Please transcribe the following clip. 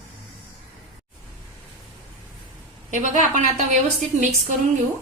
हे बघा, आपण आता व्यवस्थित मिक्स करून घेऊ.